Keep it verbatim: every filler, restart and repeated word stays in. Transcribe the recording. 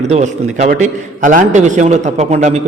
వస్తుంది. కాబట్టి అలాంటి విషయంలో తప్పకుండా మీకు.